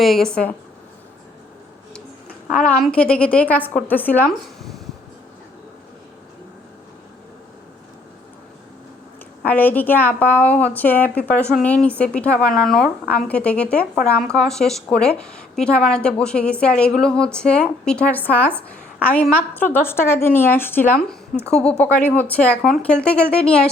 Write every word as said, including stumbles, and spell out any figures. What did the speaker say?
হয়ে গেছে। আর আম খেতে খেতেই কাজ করতেছিলাম। আর এইদিকে আপাও হচ্ছে প্রিপারেশন নিয়ে নিচ্ছে পিঠা বানানোর, আম খেতে খেতে। পরে আম খাওয়া শেষ করে পিঠা বানাতে বসে গেছি। আর এগুলো হচ্ছে পিঠার ছাঁচ, আমি মাত্র দশ টাকা দিয়ে নিয়ে আসছিলাম, খুব উপকারী হচ্ছে এখন, খেলতে খেলতে নিয়ে।